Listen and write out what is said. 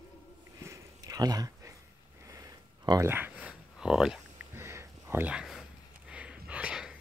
Hola. Hola. Hola. Hola. Hola.